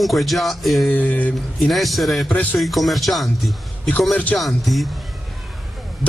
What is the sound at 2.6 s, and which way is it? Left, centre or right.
Speech, centre.